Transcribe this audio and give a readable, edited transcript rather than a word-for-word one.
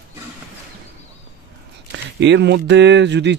এর মধ্যে যদি